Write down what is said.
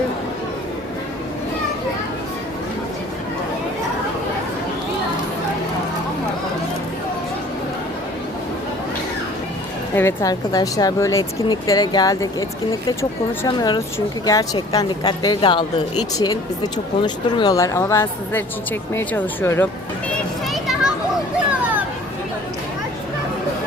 Evet arkadaşlar, böyle etkinliklere geldik. Etkinlikte çok konuşamıyoruz çünkü gerçekten dikkatleri dağıldığı için bizi çok konuşturmuyorlar. Ama ben sizler için çekmeye çalışıyorum. Bir şey daha buldum.